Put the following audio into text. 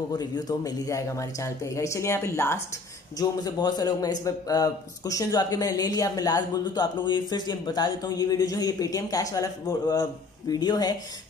को रिव्यू तो मिल ही जाएगा हमारे चैनल पे। चलिए यहाँ पे लास्ट जो मुझे बहुत सारे लोग, मैं इस पर क्वेश्चन जो आपके मैंने ले लिया, मैं लास्ट बोल दूँ तो आप लोगों को ये फिर से बता देता हूँ, ये वीडियो जो है ये पेटीएम कैश वाला वीडियो है।